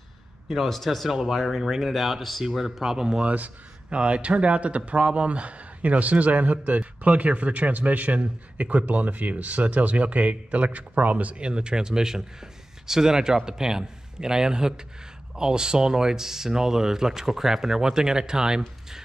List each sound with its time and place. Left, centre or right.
0.5 s speech: centre
3.3 s speech: right